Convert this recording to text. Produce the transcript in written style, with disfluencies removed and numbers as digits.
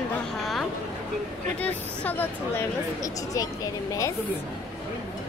Daha. Burada salatalarımız, içeceklerimiz.